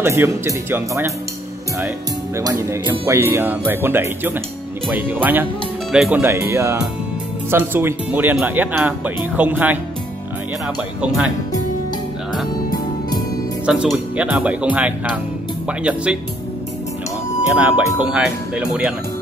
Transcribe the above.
Là hiếm trên thị trường các bác nhá. Đấy, đây các bác nhìn này, em quay về con đẩy trước này, quay cho các bác nhá. Đây con đẩy Sansui model là SA702. Đấy, SA702. Đó. Sansui SA702 hàng bãi Nhật xịn. Đó, SA702, đây là model này.